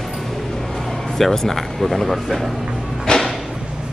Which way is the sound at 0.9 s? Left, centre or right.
Centre.